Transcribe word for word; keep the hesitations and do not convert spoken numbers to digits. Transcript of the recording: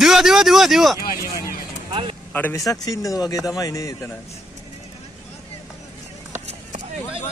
දිව්වා දිව්වා දිව්වා දිව්වා. අර වෙසක් සීන් එක වගේ තමයි නේ එතන.